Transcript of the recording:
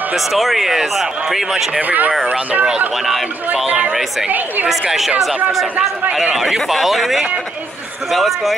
The story is pretty much everywhere around the world when I'm following racing, this guy shows up for some reason. I don't know, are you following me? Is that what's going